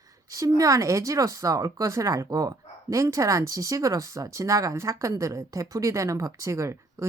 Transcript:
신묘한 애지로서 올 것을 알고 냉철한 지식으로서 지나간 사건들의 되풀이되는 법칙을.